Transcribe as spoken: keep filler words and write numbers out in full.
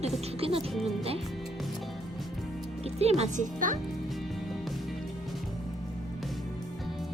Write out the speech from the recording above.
내가 두 개나 줬는데? 이게 제일 맛있어?